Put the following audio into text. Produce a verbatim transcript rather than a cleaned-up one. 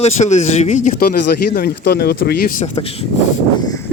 Лишились живі, ніхто не загинув, ніхто не отруївся. Так що.